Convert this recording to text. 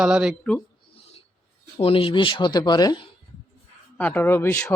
Colour একটু 19-20 হতে পারে, 18-20।